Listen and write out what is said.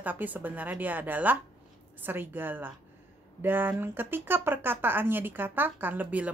tapi sebenarnya dia adalah serigala. Dan ketika perkataannya dikatakan lebih